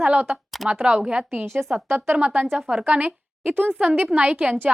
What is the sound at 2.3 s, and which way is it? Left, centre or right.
A woman's voice, right.